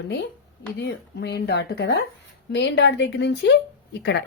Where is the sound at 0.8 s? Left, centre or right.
Left.